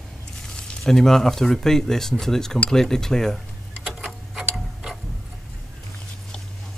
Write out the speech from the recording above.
And you might have to repeat this until it's completely clear.